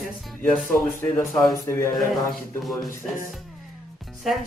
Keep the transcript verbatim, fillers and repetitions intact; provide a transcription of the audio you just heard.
Ya sol üstte ya da sağ üstte bir yerlerde Evet. ankette bulabilirsiniz. Evet. Sen.